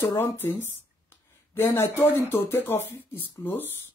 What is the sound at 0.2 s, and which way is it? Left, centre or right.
Speech, left.